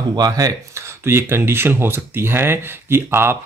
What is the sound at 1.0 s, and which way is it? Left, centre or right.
Speech, right.